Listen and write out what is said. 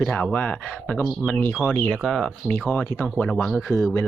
คือถามว่ามันมีข้อดีแล้วก็มีข้อที่ต้องควรระวังก็คือเวลา